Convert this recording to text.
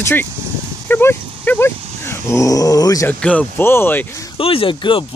Treat. Here, boy. Here, boy. Oh, who's a good boy? Who's a good